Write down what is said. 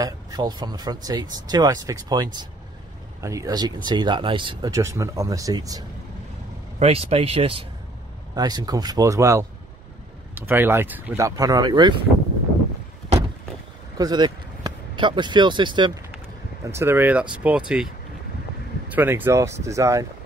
Fold from the front seats, two ISOFIX points, and as you can see, that nice adjustment on the seats. Very spacious, nice and comfortable as well. Very light with that panoramic roof. Comes with a capless fuel system, and to the rear that sporty twin exhaust design.